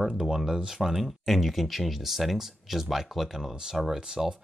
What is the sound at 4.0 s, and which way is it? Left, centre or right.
Speech, centre.